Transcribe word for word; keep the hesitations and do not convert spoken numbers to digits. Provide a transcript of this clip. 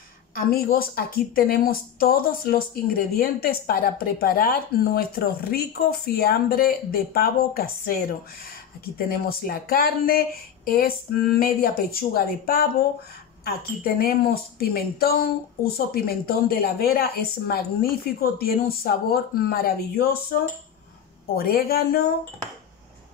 Amigos, aquí tenemos todos los ingredientes para preparar nuestro rico fiambre de pavo casero. Aquí tenemos la carne, es media pechuga de pavo. Aquí tenemos pimentón, uso pimentón de la Vera, es magnífico, tiene un sabor maravilloso. Orégano.